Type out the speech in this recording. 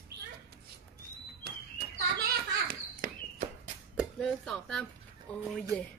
ตามแม่ค่ะ หนึ่งสองสามโอ้เย่